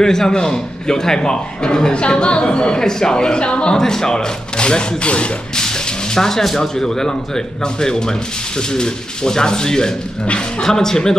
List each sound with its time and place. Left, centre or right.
0.0 s a man's voice: centre
2.8 s a man's voice: left
3.7 s a man's voice: centre
4.6 s speech: left
6.1 s a man's voice: centre